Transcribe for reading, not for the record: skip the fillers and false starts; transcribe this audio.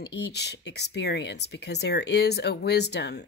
Each experience, because there is a wisdom.